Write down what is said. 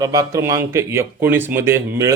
प्रभाग क्रमांक 19मध्ये मिळत.